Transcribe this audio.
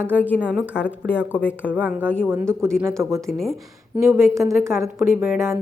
ಹಾಗಾಗಿ ನಾನು ಖಾರದ ಪುಡಿ ಹಾಕ್ಕೋಬೇಕಲ್ವ, ಹಂಗಾಗಿ ಒಂದು ಪುದೀನ ತೊಗೋತೀನಿ. ನೀವು ಬೇಕಂದರೆ ಖಾರದ ಪುಡಿ ಬೇಡ.